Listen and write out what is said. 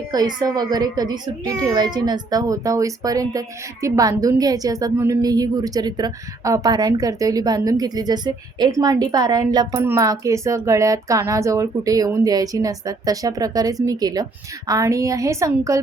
कैसं वगैरे कधी सुट्टी ठेवायची नसतं, होता होईसपर्यंत ती बांधून घ्यायची असतात. म्हणून मी ही गुरुचरित्र पारायण करतेवेळी बांधून घेतली. जसे एक मांडी पारायणला पण केसं गळ्यात कानाजवळ कुठे येऊन द्यायची नसतात, तशा प्रकारेच मी केलं. आणि हे संकल्प.